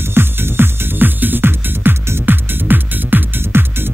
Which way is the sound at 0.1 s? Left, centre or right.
Right.